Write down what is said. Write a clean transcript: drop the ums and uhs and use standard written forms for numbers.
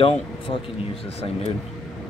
Don't fucking use this thing, dude.